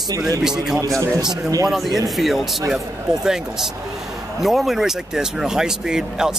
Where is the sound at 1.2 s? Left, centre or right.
Right.